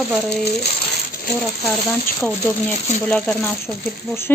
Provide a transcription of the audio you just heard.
Барои пора кардан чӣ қадр удобнее, тем более агар навшогирд бошед.